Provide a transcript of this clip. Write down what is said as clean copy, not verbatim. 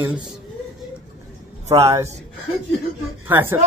Fries,